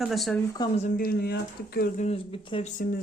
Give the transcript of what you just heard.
Arkadaşlar yufkamızın birini yaptık. Gördüğünüz gibi tepsimiz.